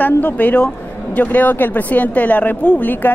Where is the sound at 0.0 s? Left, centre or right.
Left.